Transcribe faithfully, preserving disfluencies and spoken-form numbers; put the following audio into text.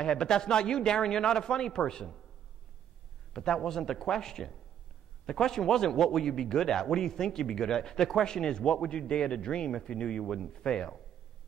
Head, but that's not you, Darren. You're not a funny person. But that wasn't the question. The question wasn't, what will you be good at? What do you think you'd be good at? The question is, what would you dare to dream if you knew you wouldn't fail?